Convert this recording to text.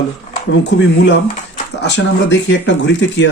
এবং খুবই মুলাম। তো আসেন আমরা দেখি একটা ঘড়িতে কি।